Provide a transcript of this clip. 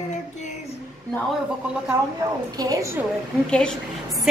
Queijo. Não, eu vou colocar o meu queijo, com queijo.